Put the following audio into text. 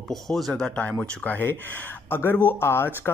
बहुत ज़्यादा टाइम हो चुका है। अगर वो आज का